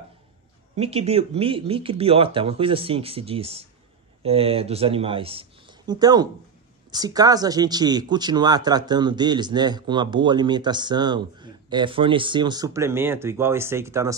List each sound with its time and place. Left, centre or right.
0.7 s speech: centre